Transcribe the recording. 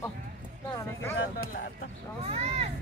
Sigue dando lata.